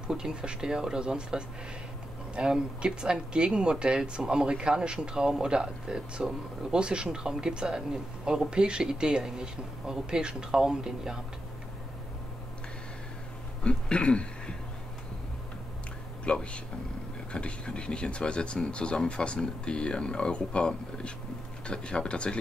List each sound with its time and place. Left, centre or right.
0.1 s speech: right
13.7 s throat clearing: left
16.3 s speech: left